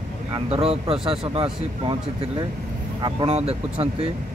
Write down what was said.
ଆନ୍ଧ୍ର ପ୍ରଶାସନ ଆସି ପହଞ୍ଚିଥିଲେ। ଆପଣ ଦେଖୁଛନ୍ତି।